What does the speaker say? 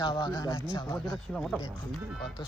চা বাগান আর চা বাগান, দেখুন কত।